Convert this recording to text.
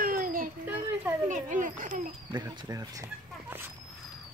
দেখাচ্ছি দেখাচ্ছি।